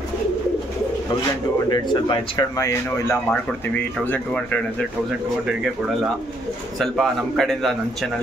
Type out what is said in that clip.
1200 ಸ್ವಲ್ಪ ಹೆಚ್ಚು ಕಡಿಮೆ ಏನೂ ಇಲ್ಲ, ಮಾಡ್ಕೊಡ್ತೀವಿ. 1200 ಅಂದರೆ 1200ಗೆ ಕೊಡಲ್ಲ. ಸ್ವಲ್ಪ ನಮ್ಮ ಕಡೆಯಿಂದ, ನನ್ನ ಚಾನಲ್.